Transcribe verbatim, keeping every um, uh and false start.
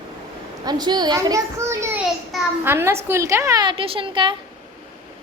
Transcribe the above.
అన్షు, ఎక్కడికి? వెళ్తాం. అన్న స్కూల్కా, ట్యూషన్కా?